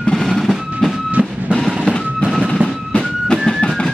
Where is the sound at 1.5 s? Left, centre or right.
Centre.